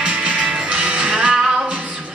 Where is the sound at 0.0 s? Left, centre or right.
Right.